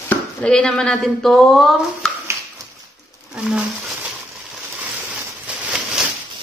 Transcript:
Lagay naman natin tong ano.